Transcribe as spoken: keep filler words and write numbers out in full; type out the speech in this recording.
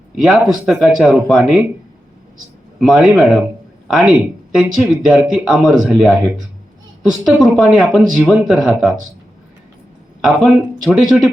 या पुस्तकाच्या रूपाने माळी मॅडम आणि त्यांचे विद्यार्थी अमर झाले आहेत. पुस्तक रूपाने आपण जिवंत राहतात. आपण छोटे छोटे.